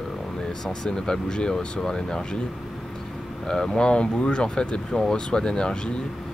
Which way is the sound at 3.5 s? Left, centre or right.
Centre.